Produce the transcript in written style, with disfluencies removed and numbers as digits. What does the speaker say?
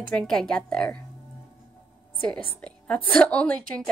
Drink I get there. Seriously, that's the only drink.